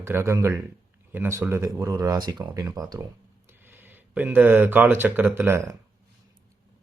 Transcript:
கிரகங்கள் என்ன சொல்லுது ஒரு ஒரு ராசிக்கும் அப்படின்னு பார்த்துருவோம். இப்போ இந்த காலச்சக்கரத்தில்.